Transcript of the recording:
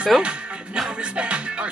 Who?